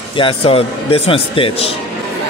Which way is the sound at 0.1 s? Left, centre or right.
Left.